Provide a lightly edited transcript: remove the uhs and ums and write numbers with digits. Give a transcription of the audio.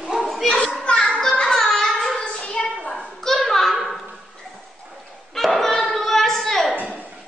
Kom man. Kom man.